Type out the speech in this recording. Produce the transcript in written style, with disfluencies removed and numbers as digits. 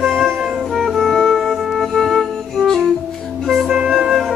Never knew I needed you before.